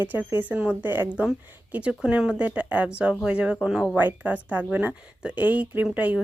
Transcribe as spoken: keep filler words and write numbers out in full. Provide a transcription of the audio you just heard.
Nature ফেসের মধ্যে একদম কিছুক্ষণের মধ্যে এটা অ্যাবজর্ব হয়ে যাবে, কোনো হোয়াইট কাস্ট থাকবে না। তো এই ক্রিমটা ইউজ।